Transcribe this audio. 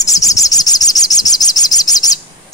(no speech)